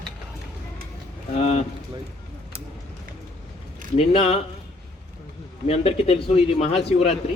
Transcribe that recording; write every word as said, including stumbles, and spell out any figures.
ఆ, నిన్న మీ అందరికీ తెలుసు, ఇది మహాశివరాత్రి.